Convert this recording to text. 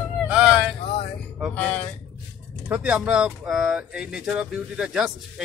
Hi. Okay. সত্যি আমরা এই নেচার অফ বিউটিটা জাস্ট।